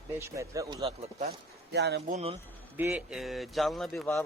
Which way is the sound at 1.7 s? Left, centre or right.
Right.